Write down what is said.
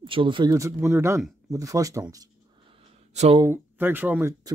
Show the figures when they're done with the Fleshtones. So thanks for all to